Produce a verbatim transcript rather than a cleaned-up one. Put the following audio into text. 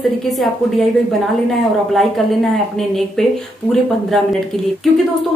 तरीके से आपको D I Y बना लेना है और अप्लाई कर लेना है अपने नेक पे पूरे पंद्रह मिनट के लिए, क्योंकि दोस्तों।